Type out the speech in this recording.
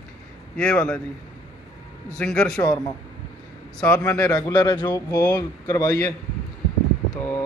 ये वाला जी ginger shawarma, साथ मैंने रेगुलर है जो वो करवाई है। तो।